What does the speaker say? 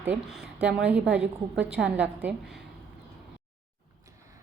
त्यामुळे ही भाजी खूपच छान लागते.